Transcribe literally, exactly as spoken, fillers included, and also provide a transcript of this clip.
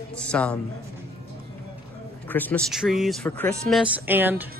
Some Christmas trees for Christmas and